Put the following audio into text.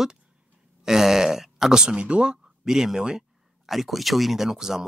Agasoma iduwa biremewe, ariko icyo wirinda ni ukuzamura.